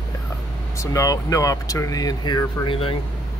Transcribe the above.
Yeah. So no opportunity in here for anything.